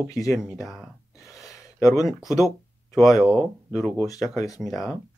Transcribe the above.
BJ입니다. 여러분 구독, 좋아요 누르고 시작하겠습니다.